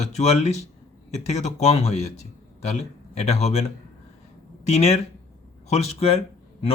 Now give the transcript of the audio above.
44, এর থেকে তো কম হয়ে যাচ্ছে, তাহলে এটা হবে না। 3-এর হোল স্কোয়ার।